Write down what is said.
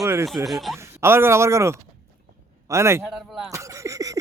আবার করো, আবার করো। হয় নাই।